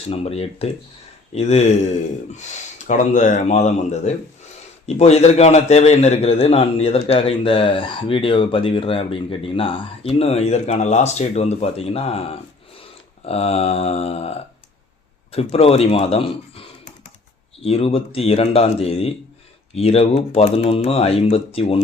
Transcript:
Number 8. இது கடந்த மாதம் வந்தது. இப்போது இதற்கான தேவை என்ன இருக்கிறது, நான் எதற்காக இந்த வீடியோவை பதிவிடுறேன் அப்படின்னு கேட்டிங்கன்னா, இன்னும் இதற்கான லாஸ்ட் டேட் வந்து பார்த்திங்கன்னா பிப்ரவரி மாதம் 22ஆம் தேதி இரவு 11:51.